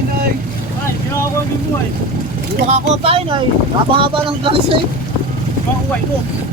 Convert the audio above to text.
Ay, ginawa ko yung buhay. Hindi makakuha pa yun ay. Haba-haba ng langis ay. Makuha ko.